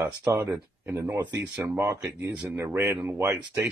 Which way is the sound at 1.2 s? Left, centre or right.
Right.